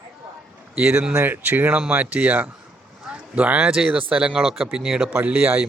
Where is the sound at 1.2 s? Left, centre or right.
Right.